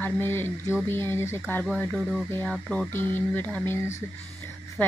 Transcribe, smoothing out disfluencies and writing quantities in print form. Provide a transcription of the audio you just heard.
में जो भी हैं, जैसे कार्बोहाइड्रेट हो गया, प्रोटीन, विटामिन्स।